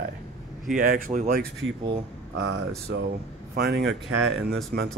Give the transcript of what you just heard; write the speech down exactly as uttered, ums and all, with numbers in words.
He actually likes people, uh, so finding a cat in this mental